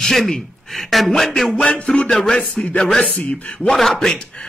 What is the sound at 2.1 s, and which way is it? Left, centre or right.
Speech, centre.